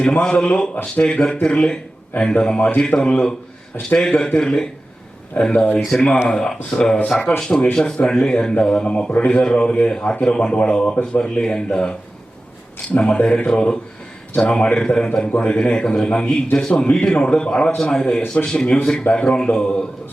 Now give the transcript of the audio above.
ಸಿನಿಮಾದಲ್ಲೂ ಅಷ್ಟೇ ಗತ್ತಿರಲಿ ಆ್ಯಂಡ್ ನಮ್ಮ ಅಜಿತ್ ಅವರಲ್ಲೂ ಅಷ್ಟೇ ಗತ್ತಿರಲಿ. ಆ್ಯಂಡ್ ಈ ಸಿನಿಮಾ ಸಾಕಷ್ಟು ಯಶಸ್ಸು ಕಾಣಲಿ. ಆ್ಯಂಡ್ ನಮ್ಮ ಪ್ರೊಡ್ಯೂಸರ್ ಅವ್ರಿಗೆ ಹಾಕಿರೋ ಬಂಡವಾಳ ವಾಪಸ್ ಬರಲಿ. ಆ್ಯಂಡ್ ನಮ್ಮ ಡೈರೆಕ್ಟರ್ ಅವರು ಚೆನ್ನಾಗಿ ಮಾಡಿರ್ತಾರೆ ಅಂತ ಅನ್ಕೊಂಡಿದ್ದೀನಿ. ಯಾಕಂದ್ರೆ ನಾನು ಈಗ ಜಸ್ಟ್ ಒಂದು ವಿಡಿಯೋ ನೋಡಿದೆ, ಭಾಳ ಚೆನ್ನಾಗಿದೆ, especially music background.